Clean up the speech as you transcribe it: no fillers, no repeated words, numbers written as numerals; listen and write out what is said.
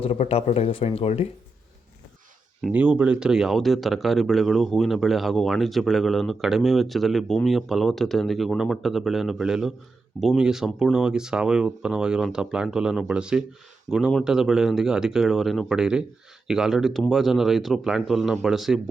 ರೂಪಾಯಿ top rate ಆಗಿದೆ fine quality. ನೀವು ಬೆಳೆಯುತ್ತಿರೋ ಯಾವುದೇ ತರಕಾರಿ ಬೆಳೆಗಳು, ಹೂವಿನ ಬೆಳೆ ಹಾಗೂ ವಾಣಿಜ್ಯ ಬೆಳೆಗಳನ್ನು ಕಡಿಮೆ ವೆಚ್ಚದಲ್ಲಿ ಭೂಮಿಯ ಫಲವತ್ತತೆಯೊಂದಿಗೆ ಗುಣಮಟ್ಟದ ಬೆಳೆಯನ್ನು ಬೆಳೆಯಲು ಭೂಮಿಗೆ ಸಂಪೂರ್ಣವಾಗಿ ಸಾವಯವ ಉತ್ಪನ್ನವಾಗಿರುವಂಥ ಪ್ಲಾಂಟ್ವೆಲ್ಲನ್ನು ಬಳಸಿ ಗುಣಮಟ್ಟದ ಬೆಳೆಯೊಂದಿಗೆ ಅಧಿಕ ಇಳುವರಿಯನ್ನು ಪಡೆಯಿರಿ. ಈಗ ಆಲ್ರೆಡಿ ತುಂಬ ಜನ ರೈತರು ಪ್ಲಾಂಟ್ವೆಲ್ನ ಬಳಸಿ.